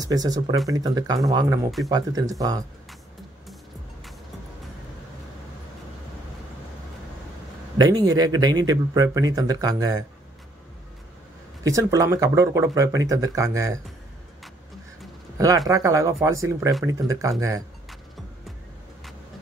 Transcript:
Spaces provide பண்ணி தந்திருக்காங்கன்னு வாங்க நம்ம போய் பார்த்து தெரிஞ்சுக்கலாம். டைனிங் ஏரியாவுக்கு dining table provide பண்ணி தந்திருக்காங்க. கிச்சன் ஃபுல்லாமே கபடோர் கூட ப்ரொவைட் பண்ணி தந்திருக்காங்க. நல்லா அட்ராக்ட் அழகாக fall ceiling provide பண்ணி தந்திருக்காங்க.